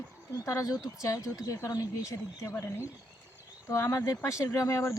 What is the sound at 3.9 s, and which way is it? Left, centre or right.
Speech, left.